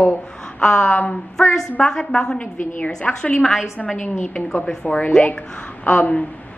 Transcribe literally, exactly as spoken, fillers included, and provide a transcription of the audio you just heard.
Um, first, bakit ba ako nag-veneers? Actually, maayos naman yung ngipin ko before. Like, um,